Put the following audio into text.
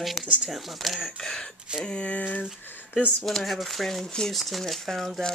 I just tap my back. And this one, I have a friend in Houston that found out.